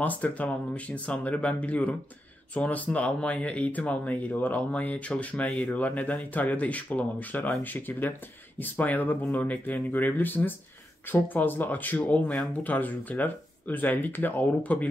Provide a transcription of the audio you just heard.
Master tamamlamış insanları ben biliyorum. Sonrasında Almanya'ya eğitim almaya geliyorlar. Almanya'ya çalışmaya geliyorlar. Neden? İtalya'da iş bulamamışlar. Aynı şekilde İspanya'da da bunun örneklerini görebilirsiniz. Çok fazla açığı olmayan bu tarz ülkeler, özellikle Avrupa